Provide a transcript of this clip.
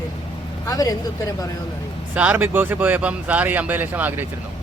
അവരെന്തുത്തരം പറയുമെന്നറിയാം. Sir big ബോസിൽ പോയപ്പം sir ഈ 50 ലക്ഷം ആഗ്രഹിച്ചിരുന്നു?